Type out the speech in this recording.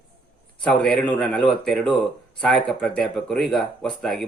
1242 ಸಹಾಯಕ ಪ್ರಾಧ್ಯಾಪಕರು ಈಗ ಹೊಸದಾಗಿ.